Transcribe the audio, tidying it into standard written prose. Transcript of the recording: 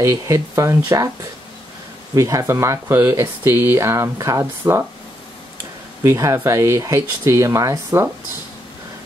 A headphone jack. We have a micro SD card slot. We have a HDMI slot.